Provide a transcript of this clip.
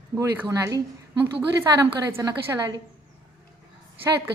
गोळी खाऊन आली? मग तू घरीच आराम करायचा ना, कशाला आली शाळेत?